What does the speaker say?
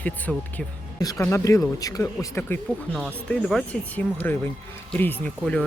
Відсотків. Книжка на брілочки, ось такий пухнастий, 27 гривень. Різні кольори.